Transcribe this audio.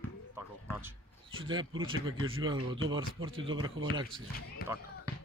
таков начин. Значи да ја поручеква ќе уживаме во добар спорт и добра хумана акција. Така.